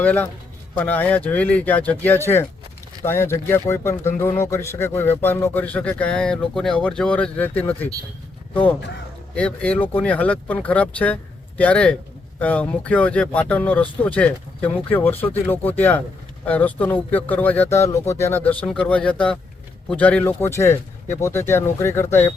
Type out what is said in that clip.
આવેલા, પણ અહીંયા જોયેલી કે આ જગ્યા છે તો અહીંયા જગ્યા કોઈ પણ ધંધો ન કરી શકે, કોઈ વેપાર ન કરી શકે, કે અહીંયા લોકોની અવર જવર જ રહેતી નથી, તો એ લોકોની હાલત પણ ખરાબ છે. ત્યારે મુખ્ય જે પાટણનો રસ્તો છે તે મુખ્ય વર્ષોથી લોકો ત્યાં રસ્તોનો ઉપયોગ કરવા જતા, લોકો ત્યાંના દર્શન કરવા જતા, પૂજારી લોકો છે એ પોતે ત્યાં નોકરી કરતા એ.